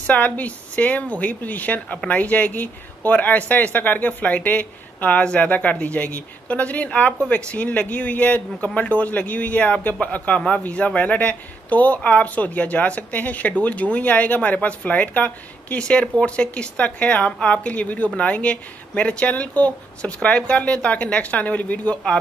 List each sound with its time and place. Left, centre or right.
0.0 s speech: left